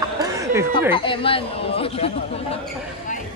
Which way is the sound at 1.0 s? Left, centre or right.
Centre.